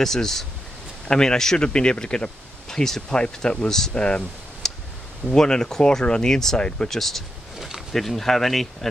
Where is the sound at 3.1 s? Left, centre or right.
Left.